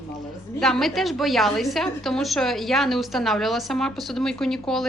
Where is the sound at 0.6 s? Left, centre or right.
Centre.